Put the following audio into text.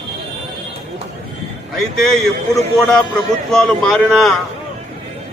అయితే ఎప్పుడు కూడా ప్రభుత్వాలు మారినా.